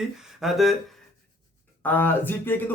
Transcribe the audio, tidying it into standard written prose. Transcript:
GPA কিন্তু।